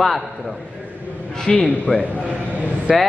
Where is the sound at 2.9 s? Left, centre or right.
Centre.